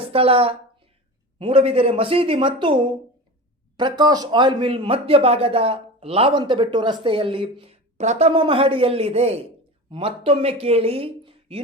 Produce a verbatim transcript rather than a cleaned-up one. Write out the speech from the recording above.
ಸ್ಥಳ ಮೂಡಬಿದಿರೆ ಮಸೀದಿ ಮತ್ತು ಪ್ರಕಾಶ್ ಆಯಿಲ್ ಮಿಲ್ ಮಧ್ಯಭಾಗದ ಲಾವಂತಬೆಟ್ಟು ರಸ್ತೆಯಲ್ಲಿ ಪ್ರಥಮ ಮಹಡಿಯಲ್ಲಿದೆ. ಮತ್ತೊಮ್ಮೆ ಕೇಳಿ.